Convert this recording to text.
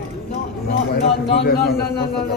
No, no, no, no, no, no, no, no.